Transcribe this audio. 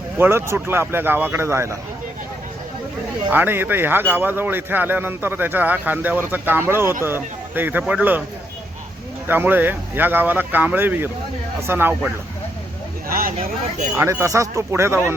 पळत सुटला आपल्या गावाकडे जायला. आणि इथे ह्या गावाजवळ इथे आल्यानंतर त्याच्या खांद्यावरचं कांबळं होतं ते इथे पडलं, त्यामुळे ह्या गावाला कांबळेवीर असं नाव पडलं. आणि तसाच तो पुढे जाऊन.